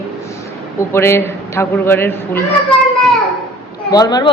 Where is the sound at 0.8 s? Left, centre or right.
Centre.